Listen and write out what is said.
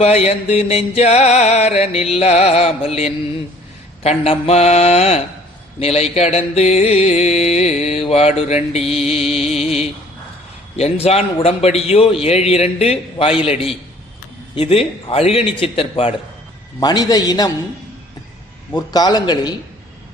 பயந்து நெஞ்சார நில்லாமல் என் கண்ணம்மா நிலை கடந்து வாடுரண்டி. என்சான் உடம்படியோ ஏழிரண்டு வாயிலடி. இது அழுகணி சித்தர் பாடல். மனித இனம் முற்காலங்களில்